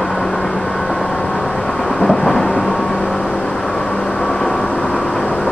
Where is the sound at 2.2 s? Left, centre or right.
Centre.